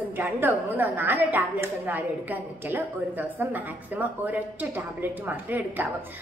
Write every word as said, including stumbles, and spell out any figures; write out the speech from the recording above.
രണ്ടോ മൂന്നോ നാലോ ടാബ്ലറ്റ് ഒന്നും ആരും എടുക്കാൻ നിൽക്കല്. ഒരു ദിവസം മാക്സിമം ഒരൊറ്റ ടാബ്ലറ്റ് മാത്രമേ എടുക്കാവൂ.